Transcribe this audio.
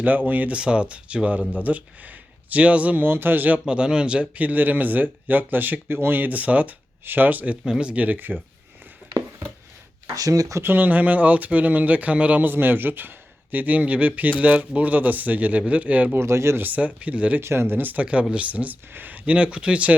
Ila 17 saat civarındadır. Cihazı montaj yapmadan önce pillerimizi yaklaşık bir 17 saat şarj etmemiz gerekiyor. Şimdi kutunun hemen alt bölümünde kameramız mevcut. Dediğim gibi piller burada da size gelebilir. Eğer burada gelirse pilleri kendiniz takabilirsiniz. Yine kutu içerisinde